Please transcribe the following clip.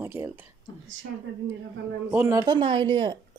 Geldi. Dışarıda bir merhabalarımız. Onlar da Nail'e.